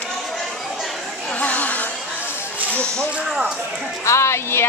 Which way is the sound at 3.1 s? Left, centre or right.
Right.